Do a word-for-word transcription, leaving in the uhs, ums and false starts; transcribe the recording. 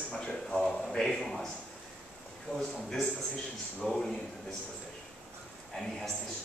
Much uh, away from us. He goes from this position slowly into this position. And he has this.